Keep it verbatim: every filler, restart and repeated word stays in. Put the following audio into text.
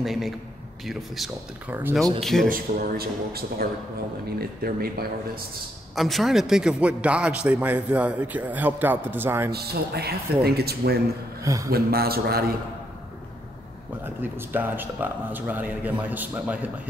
They make beautifully sculpted cars. as, as No kidding. Most Ferraris are works of art. Well, I mean, it, they're made by artists. I'm trying to think of what Dodge they might have uh, helped out the design. So I have to think it's when, when Maserati, well, I believe it was Dodge that bought Maserati. And again, my, my, my, my